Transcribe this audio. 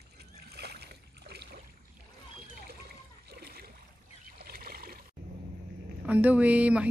On the way.